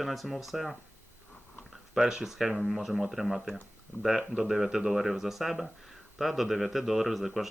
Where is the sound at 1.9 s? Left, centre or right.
Centre.